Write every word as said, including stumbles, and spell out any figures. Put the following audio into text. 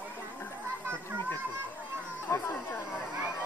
こっち見てて。